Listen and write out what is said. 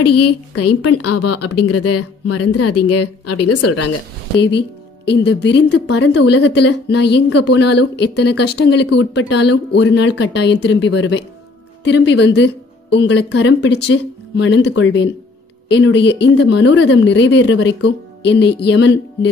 ஆடியே கைம்பெண் ஆவா அப்படிங்கறத மறந்துடாதீங்க அப்படின்னு சொல்றாங்க. தேவி, இந்த விரிந்து பரந்த உலகத்துல நான் எங்க போனாலும் எத்தனை கஷ்டங்களுக்கு உட்பட்டாலும் ஒரு நாள் கட்டாயம் திரும்பி வருவேன். திரும்பி வந்து உங்களை கரம் பிடிச்சு மணந்து கொள்வேன். என்னுடைய இந்த மனோரதம் நிறைவேற வரைக்கும் என்னை யமன்.